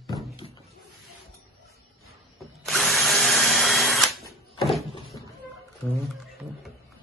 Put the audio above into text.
Tamam.